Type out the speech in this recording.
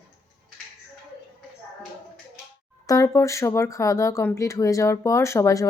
তারপর সবার খাওয়া দাওয়া কমপ্লিট হয়ে যাওয়ার পর সবাই সবাই।